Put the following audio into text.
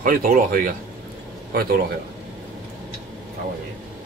可以倒落去嘅，可以倒落去啦。搞勻嘢。